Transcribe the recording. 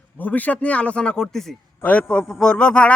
ভবিষ্যৎ নিয়ে আলোচনা করতেছি। ওই পূর্ব পাড়া।